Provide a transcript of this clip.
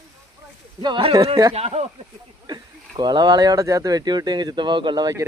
கொலை வாழையோட சேர்த்து வெட்டி விட்டு எங்க சித்தப்பாவை கொல்ல வைக்கிறேன்.